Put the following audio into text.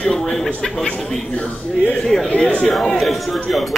Ray was supposed to be here. He is here. He is here. Okay, Sergio.